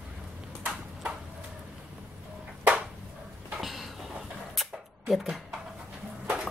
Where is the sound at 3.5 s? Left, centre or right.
Centre.